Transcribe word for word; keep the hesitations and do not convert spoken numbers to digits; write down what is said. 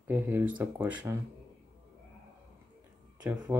Okay, here is the question. Check for.